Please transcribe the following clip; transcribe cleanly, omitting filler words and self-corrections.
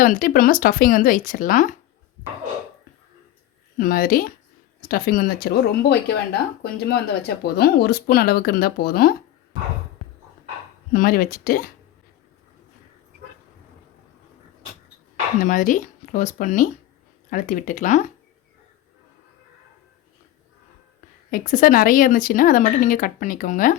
வந்துட்டு இப்போ நம்ம ஸ்டஃபிங் வந்து வச்சிடலாம். இந்த மாதிரி ஸ்டஃபிங் வந்து வச்சிருவோம். ரொம்ப வைக்க வேண்டாம், கொஞ்சமாக வந்து வச்சா போதும். ஒரு ஸ்பூன் அளவுக்கு இருந்தால் போதும். இந்த மாதிரி வச்சுட்டு இந்த மாதிரி க்ளோஸ் பண்ணி அழுத்தி விட்டுக்கலாம். எக்ஸஸாக நிறைய இருந்துச்சுன்னா அதை மட்டும் நீங்கள் கட் பண்ணிக்கோங்க.